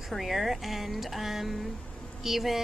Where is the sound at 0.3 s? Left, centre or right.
Centre.